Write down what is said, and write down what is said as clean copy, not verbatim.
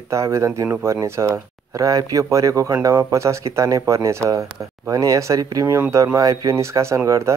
किता आवेदन दिनुपर्नेछ र आइपिओ परेको खण्डमा 50 किता नै पर्नेछ। भने यसरी प्रिमियम दरमा आइपिओ निष्कासन गर्दा।